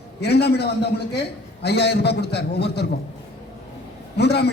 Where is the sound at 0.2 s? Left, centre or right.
Left.